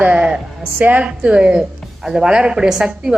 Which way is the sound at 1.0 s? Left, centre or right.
Centre.